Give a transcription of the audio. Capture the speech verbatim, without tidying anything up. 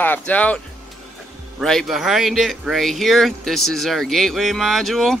Popped out. Right behind it, right here, this is our gateway module.